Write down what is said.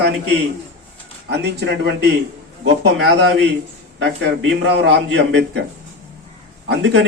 అందించినటువంటి గొప్ప మేధావి డాక్టర్ భీమ్రావ్ రామ్జీ అంబేద్కర్. అందుకని.